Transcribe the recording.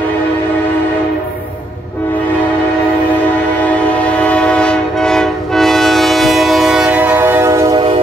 (no speech)